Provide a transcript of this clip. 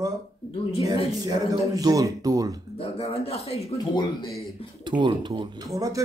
Dul, dul. Tul değil. Tul, tul. Tuğla.